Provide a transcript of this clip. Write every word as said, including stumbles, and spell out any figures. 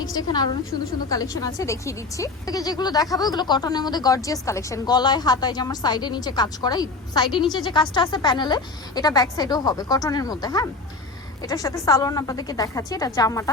Next এখানে আরো অনেক সুন্দর সুন্দর কালেকশন আছে, দেখিয়ে দিচ্ছি। থেকে যেগুলো দেখাবো এগুলো কটনের মধ্যে গর্জিয়াস কালেকশন। গলায়, হাতায়, জামার সাইডে নিচে কাজ করা। সাইডে নিচে যে কাজটা আছে প্যানেলে, এটা ব্যাক সাইডেও হবে কটনের মধ্যে। হ্যাঁ, এটার সাথে সালোয়ার আপনাদেরকে দেখাচ্ছি। এটা জামাটা।